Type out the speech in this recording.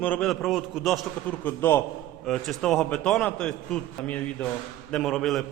Ми робили проводку до штукатурку до чистового бетона, тобто тут там є відео, де ми робили.